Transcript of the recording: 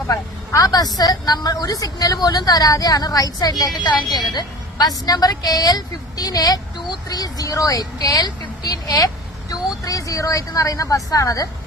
പറയാം. ആ ബസ് നമ്മൾ ഒരു സിഗ്നൽ പോലും തരാതെയാണ് റൈറ്റ് സൈഡിലേക്ക് ടേൺ ചെയ്തത്. Bus number KL 15 A 2308, KL 15 A 2308 എന്ന് പറയുന്ന ബസ്സാണത്.